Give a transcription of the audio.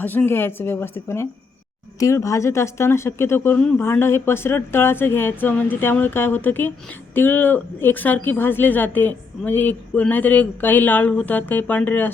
भाजून घ्यायचं व्यवस्थितपणे. तीळ भाजत असताना शक्यतो करून भांडं हे पसरट तळाचं घ्यायचं, म्हणजे त्यामुळे काय होतं की तीळ एकसारखी भाजले जाते, म्हणजे एक नाहीतर एक काही लाल होतात, काही पांढरे.